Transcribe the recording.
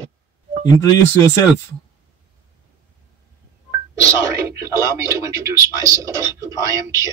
Introduce yourself. Sorry, allow me to introduce myself. I am Kid.